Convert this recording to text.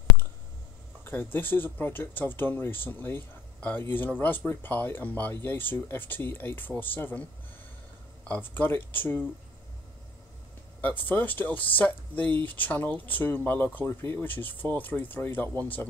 Okay, this is a project I've done recently using a Raspberry Pi and my Yaesu FT847. I've got it to, at first it'll set the channel to my local repeater, which is 433.175.